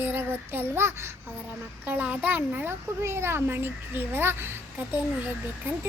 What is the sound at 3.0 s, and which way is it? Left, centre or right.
A child's voice, right.